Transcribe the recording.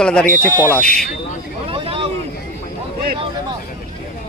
দাঁড়িয়েছে পলাশ।